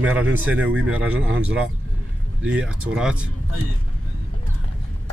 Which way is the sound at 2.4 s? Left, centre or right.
Centre.